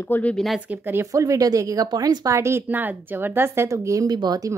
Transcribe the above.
बिल्कुल भी बिना स्किप करिए फुल वीडियो देखिएगा। पॉइंट्स पार्टी इतना ज़बरदस्त है तो गेम भी बहुत ही।